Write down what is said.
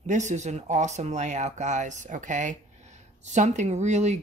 This is an awesome layout, guys, okay? Something really